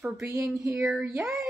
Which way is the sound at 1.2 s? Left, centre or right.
Centre.